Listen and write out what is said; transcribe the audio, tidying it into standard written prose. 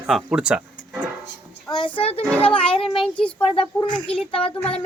हां, पुढचा. सर, तुम्ही जेव्हा आयरन मॅनची स्पर्धा पूर्ण केली तेव्हा तुम्हाला.